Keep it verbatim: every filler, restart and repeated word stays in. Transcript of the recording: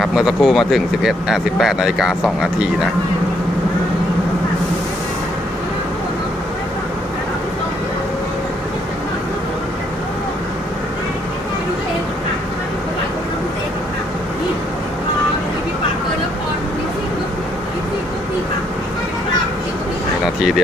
ครับเมื่อสักครู่มาถึง สิบเอ็ดอ่าสิบแปดนาฬิกาสองนาทีนะ นาทีเดียว